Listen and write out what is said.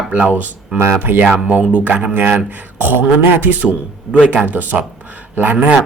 เรามาพยายามมองดูการทำงานของระนาบที่สูงด้วยการตรวจสอบระนาบ